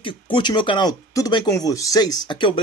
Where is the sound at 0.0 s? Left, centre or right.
Centre.